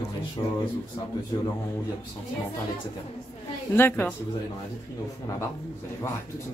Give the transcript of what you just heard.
Les choses, où c'est un peu violent, où il y a du sentimental, etc. D'accord. Mais si vous allez dans la vitrine au fond là-bas, vous allez voir toute une